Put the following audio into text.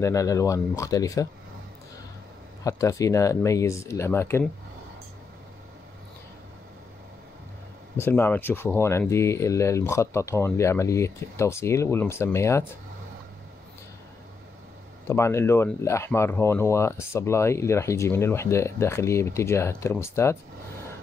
عندنا الألوان مختلفة حتى فينا نميز الأماكن. مثل ما عم تشوفوا هون عندي المخطط هون لعملية التوصيل والمسميات. طبعا اللون الأحمر هون هو ال supply اللي راح يجي من الوحدة الداخلية باتجاه الترموستات.